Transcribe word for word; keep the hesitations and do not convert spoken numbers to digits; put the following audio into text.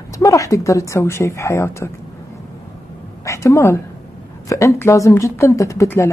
أنت ما راح تقدر تسوي شيء في حياتك احتمال. فأنت لازم جدا تثبت له.